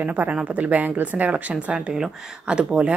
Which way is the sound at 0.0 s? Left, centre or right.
Right.